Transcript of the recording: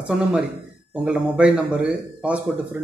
சொன்ன மாதிரி உங்களோட mobile number, passport.